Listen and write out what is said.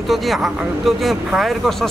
त्यो चाहिँ फायरको।